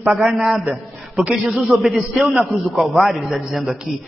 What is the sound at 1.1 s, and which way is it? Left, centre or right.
Speech, centre.